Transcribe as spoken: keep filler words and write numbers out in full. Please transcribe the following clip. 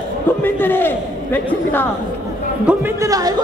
국민들이 외칩니다. 국민들은 알고.